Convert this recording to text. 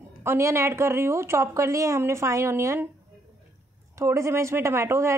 Onion add कर रही हूँ, चॉप कर लिए हमने फाइन ऑनियन। थोड़े से मैं इसमें टमाटोज ऐड।